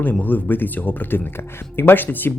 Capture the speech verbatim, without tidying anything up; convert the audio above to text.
Могли вбити цього противника. Як бачите, ці.